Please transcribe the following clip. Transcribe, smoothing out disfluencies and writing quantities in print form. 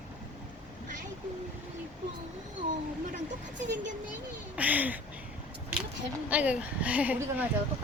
아이고 이뻐. 엄마랑 똑같이 생겼네. 엄마 닮은 아이고. 우리 강아지하고.